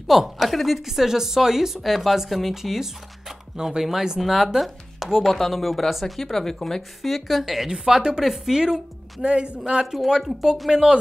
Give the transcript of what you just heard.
Bom, acredito que seja só isso, é basicamente isso. Não vem mais nada. Vou botar no meu braço aqui para ver como é que fica. É, de fato eu prefiro, né, smartwatch um pouco.